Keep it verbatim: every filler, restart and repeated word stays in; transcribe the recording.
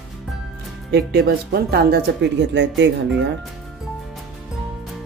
एक टेबलस्पून तांदळाचं पीठ घेतलं आहे ते घालूया.